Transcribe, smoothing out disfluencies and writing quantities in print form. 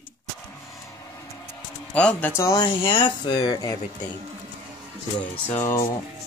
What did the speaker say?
Well, that's all I have for everything today. So,